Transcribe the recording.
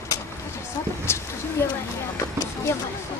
Yavaş. Yavaş.